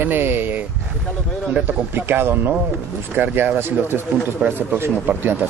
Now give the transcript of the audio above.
Viene un reto complicado, ¿no? Buscar ya ahora sí los 3 puntos para este próximo partido ante